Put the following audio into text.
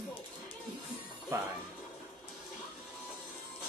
Fine.